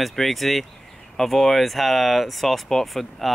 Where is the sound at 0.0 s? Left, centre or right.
Centre.